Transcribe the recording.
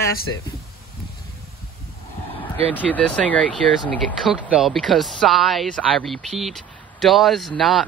Massive. Guarantee this thing right here is gonna get cooked though, because size, I repeat, does not